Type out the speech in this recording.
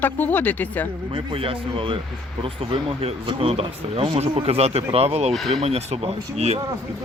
Так поводитися? Ми пояснювали просто вимоги законодавства. Я вам можу показати правила утримання собак. Є.